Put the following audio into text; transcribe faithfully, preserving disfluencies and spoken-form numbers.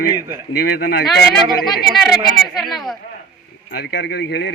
ನಿವೇದನ ನಾವೆಲ್ಲ ದುಡ್ಕೊಂಡ್ ತಿನ್ನೋರ್ ರತಿ ಸರ್ ನಾವು. ಅಧಿಕಾರಿಗಳಿಗೆ ಹೇಳಿ.